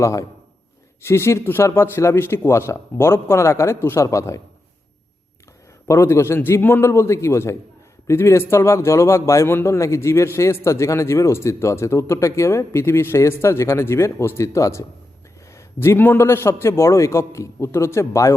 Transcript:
হয়? শিশির, তুষারপাত, শিলাবৃষ্টি, কুয়াশা। বরফ কণার আকারে তুষারপাত হয়। পরবর্তী কোশ্চেন, জীবমণ্ডল বলতে কি বোঝায়? পৃথিবীর স্থলভাগ, জলভাগ, বায়ুমণ্ডল নাকি জীবের সেই স্তর যেখানে জীবের অস্তিত্ব আছে? তো উত্তরটা কী হবে? পৃথিবীর সেই স্তর যেখানে জীবের অস্তিত্ব আছে। জীবমণ্ডলের সবচেয়ে বড় একক কি? উত্তর হচ্ছে।